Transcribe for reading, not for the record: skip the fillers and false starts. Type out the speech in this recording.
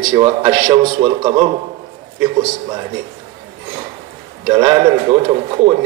Cewa ash-shamsu wal qamaru bi husbani, da ranar da watan kowanne.